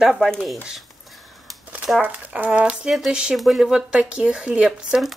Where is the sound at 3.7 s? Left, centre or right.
Centre.